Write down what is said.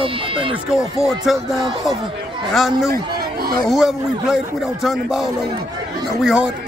I think they scored 4 touchdowns off them, and I knew, whoever we played, we don't turn the ball over. We hard to